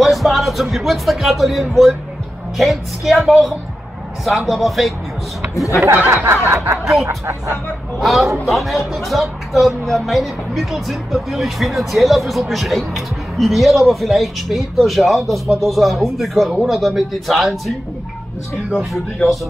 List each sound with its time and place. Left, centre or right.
0.0 s speech: centre
6.0 s snicker: right
6.5 s speech: right
6.8 s speech: centre
7.1 s speech: right
8.0 s speech: centre